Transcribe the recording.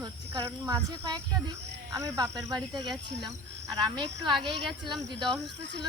হচ্ছে, কারণ মাঝে কয়েকটা দিন আমি বাপের বাড়িতে গেছিলাম, আর আমি একটু আগেই গেছিলাম, দিদা অসুস্থ ছিল।